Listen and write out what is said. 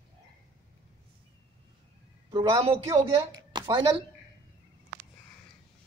پروگرام اوکے ہو گیا، فائنل۔